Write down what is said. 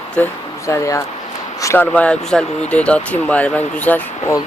Güzel ya. Kuşlar baya güzel. Bu videoyu da atayım bari ben, güzel oldu.